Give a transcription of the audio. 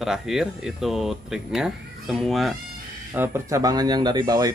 Terakhir itu triknya, semua percabangan yang dari bawah.